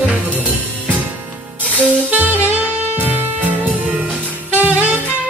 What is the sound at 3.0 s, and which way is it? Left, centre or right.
Music, right.